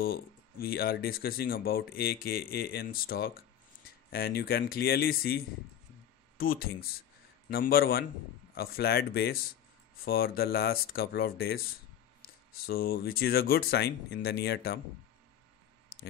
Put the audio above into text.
We are discussing about AKAN stock, and you can clearly see two things. Number one, a flat base for the last couple of days, so which is a good sign in the near term.